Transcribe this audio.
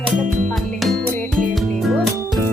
అయితే మళ్ళీ ఎక్కువ రేట్లు ఏమి లేవు.